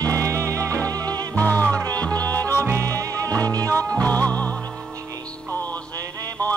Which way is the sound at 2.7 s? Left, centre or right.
Right.